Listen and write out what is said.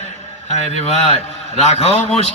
হায় রে ভাই, রাখাও মুশকিল।